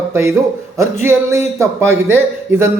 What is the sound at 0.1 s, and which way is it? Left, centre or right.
A man's voice, centre.